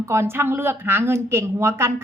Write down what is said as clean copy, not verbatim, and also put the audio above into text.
กรช่างเลือกหาเงินเก่งหัวการ